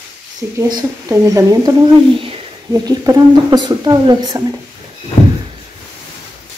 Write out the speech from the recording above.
Así que eso, estoy en aislamiento, ¿no? Y aquí esperando el resultado de los exámenes.